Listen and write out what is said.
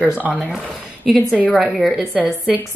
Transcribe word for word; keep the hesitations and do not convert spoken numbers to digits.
On there. You can see right here it says six.